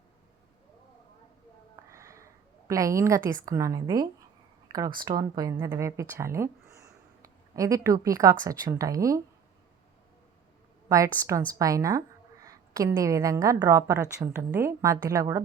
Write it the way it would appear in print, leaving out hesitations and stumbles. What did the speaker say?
ప్లెయిన్గా తీసుకున్నాను ఇది. ఇక్కడ ఒక స్టోన్ పోయింది, అది వేపించాలి. ఇది 2 పీకాక్స్ వచ్చి ఉంటాయి, వైట్ స్టోన్స్ పైన, కింది విధంగా డ్రాపర్ వచ్చి ఉంటుంది, మధ్యలో కూడా.